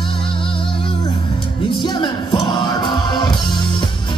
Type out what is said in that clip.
Insieme!